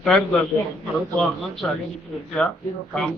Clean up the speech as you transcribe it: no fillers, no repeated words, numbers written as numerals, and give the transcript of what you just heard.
Retire झाले, परंतु अजून शारीरिकरित्या काम.